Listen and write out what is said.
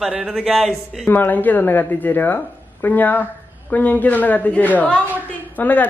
പറയണത് ഗൈസ്. എനിക്കിതൊന്ന് കത്തിച്ചേരോ കുഞ്ഞോ? കുഞ്ഞെനിക്കിതൊന്ന് കത്തിച്ചേരോ? ഒന്ന്.